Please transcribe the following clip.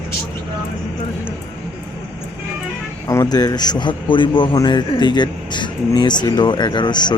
আমাদের সোহাগ পরিবহনের টিকিট নিয়েছিল 1100।